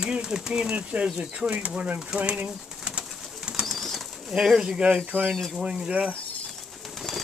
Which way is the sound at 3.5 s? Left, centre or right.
Right.